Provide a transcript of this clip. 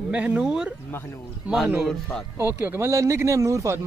Mahnoor. Mahnoor. Mahnoor. Okay okay, मतलब nick name नूर फातिमा।